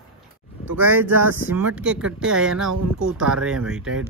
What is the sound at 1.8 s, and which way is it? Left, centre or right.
Speech, centre.